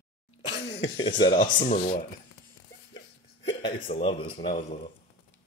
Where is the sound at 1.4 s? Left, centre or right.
Left.